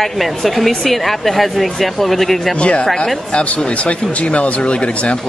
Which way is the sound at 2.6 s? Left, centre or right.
Left.